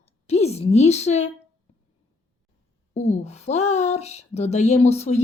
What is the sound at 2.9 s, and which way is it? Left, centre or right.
Speech, left.